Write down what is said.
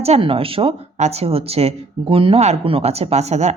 900 আছে হচ্ছে গুণ্য আর গুণক আছে 5000।